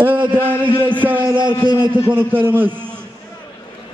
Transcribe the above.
Evet değerli güreş severler, kıymetli konuklarımız.